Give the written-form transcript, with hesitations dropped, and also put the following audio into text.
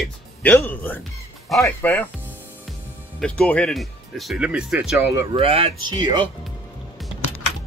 It's done. All right, fam. Let's go ahead and, let's see, let me set y'all up right here.